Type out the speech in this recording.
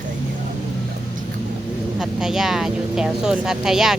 พัทยาอยู่แถวโซนพัทยา